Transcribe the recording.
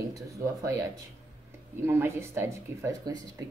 Do alfaiate e uma majestade que faz com esses.